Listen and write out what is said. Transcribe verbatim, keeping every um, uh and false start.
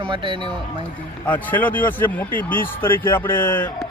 માટે એની માહિતી. આ છેલ્લો દિવસ જે મોટી બીજ તરીકે આપણે.